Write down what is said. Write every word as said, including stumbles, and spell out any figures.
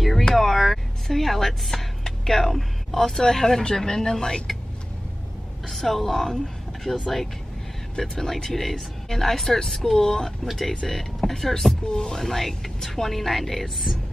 Here we are. So yeah, let's go. Also, I haven't driven in like so long. It feels like it's been like two days. And I start school, what day is it? I start school in like twenty-nine days.